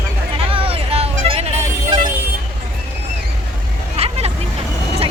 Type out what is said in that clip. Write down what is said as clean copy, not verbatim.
ಎಡ, ಎಡ, ಏನ್ ಎಡ. ಕಾರ್ ಮೇಲೆ ಹತ್ತೀನಿ.